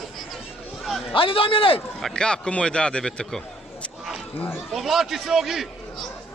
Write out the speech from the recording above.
Ajde, Damjane! A kako mu je dade be tako? Povlači se, Ogi!